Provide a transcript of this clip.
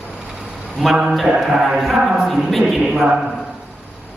มันจะกลายถ้ามันศีลไป7 วัน